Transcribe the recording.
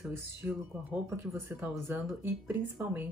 Seu estilo, com a roupa que você está usando e principalmente